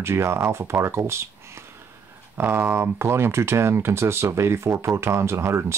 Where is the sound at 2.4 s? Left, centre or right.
Right.